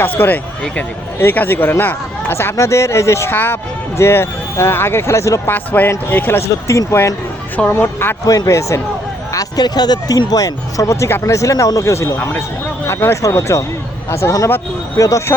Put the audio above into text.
কাজ করে? এই কাজই করে। এই কাজই করে না। আচ্ছা, আপনাদের এই যে সাপ যে আগের খেলা ছিল 5 পয়েন্ট, এই খেলা ছিল 3 পয়েন্ট, সর্বমোট 8 পয়েন্ট পেয়েছেন। আজকের খেলাতে 3 পয়েন্ট, সর্বোচ্চ কি আপনারা ছিলেন না অন্য কেউ ছিল? আমরা ছিলাম। আপনারা সর্বোচ্চ। আচ্ছা, ধন্যবাদ প্রিয় দর্শক।